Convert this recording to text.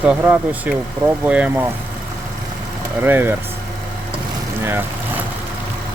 Градусів, пробуємо реверс. Ні.